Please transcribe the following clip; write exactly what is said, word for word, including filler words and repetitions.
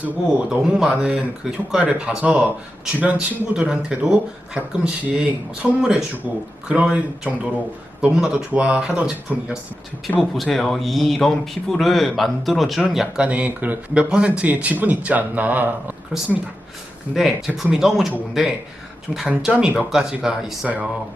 쓰고 너무 많은 그 효과를 봐서 주변 친구들한테도 가끔씩 뭐 선물해주고 그럴 정도로 너무나도 좋아하던 제품이었습니다. 제 피부 보세요. 이런 피부를 만들어준 약간의 그 몇 퍼센트의 지분 있지 않나 그렇습니다. 근데 제품이 너무 좋은데 좀 단점이 몇 가지가 있어요.